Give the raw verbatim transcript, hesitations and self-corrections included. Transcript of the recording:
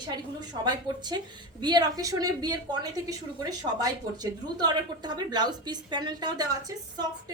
শাড়িগুলো সবাই পরছে, বিয়ের অকেশনে, বিয়ের কনে থেকে শুরু করে সবাই পরছে। দ্রুত অর্ডার করতে হবে। ব্লাউজ পিস প্যানেলটাও দেওয়া আছে, সফট।